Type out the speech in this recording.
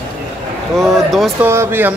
तो दोस्तों अभी हम।